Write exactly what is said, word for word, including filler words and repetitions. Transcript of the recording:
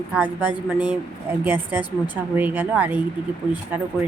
কাজ বাজ মানে গ্যাস ট্যাস মোছা হয়ে গেল, আর এই দিকে পরিষ্কারও করে।